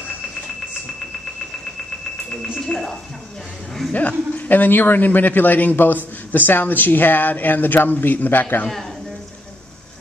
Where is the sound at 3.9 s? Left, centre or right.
Left.